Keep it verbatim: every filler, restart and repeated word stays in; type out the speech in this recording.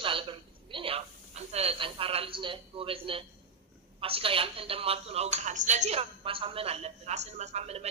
በእርግጥ ግን ያው አንተ ጠንካራ ልጅ ነህ፣ ጎበዝ ነህ። ፋሲካ ያንተ እንደማትሆን አውቀሃል። ስለዚህ ማሳመን አለብህ። ራስን ማሳመን።